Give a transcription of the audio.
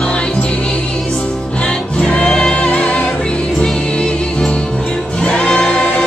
My knees and carry me. You carry.